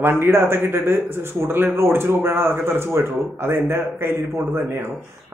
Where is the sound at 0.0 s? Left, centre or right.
Right.